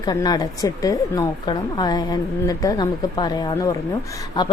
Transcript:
കണ്ണടച്ചിട്ട് നോക്കണം, എന്നിട്ട് നമുക്ക് പറയാമെന്ന് പറഞ്ഞു. അപ്പോൾ.